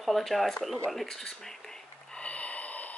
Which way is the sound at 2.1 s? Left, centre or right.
Left.